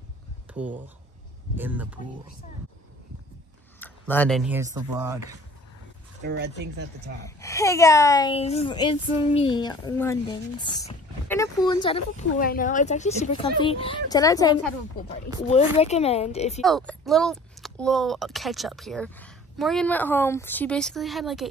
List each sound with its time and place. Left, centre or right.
0.5 s a sound: centre
1.5 s speech: centre
3.8 s speech: centre
6.2 s speech: right
7.2 s a child's voice: centre
16.6 s speech: centre